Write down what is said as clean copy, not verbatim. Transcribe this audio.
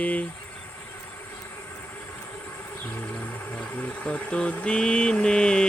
মিলন হবে কত দিনে।